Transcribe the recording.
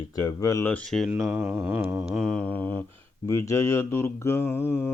ఇక వెలసిన విజయదుర్గా.